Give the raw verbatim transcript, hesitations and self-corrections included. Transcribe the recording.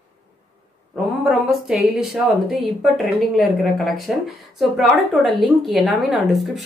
ரொம்ப ரொம்ப ஸ்டைலிஷாக வந்துட்டு இப்போ ட்ரெண்டிங்கில் இருக்கிற கலெக்ஷன். ஸோ ப்ராடக்டோட லிங்க் எல்லாமே நான் டிஸ்கிரிப்ஷன்.